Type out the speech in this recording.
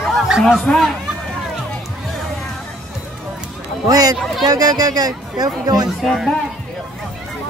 Cross right. Go ahead. Go, go, go, go. Go if you're going. Take a step back.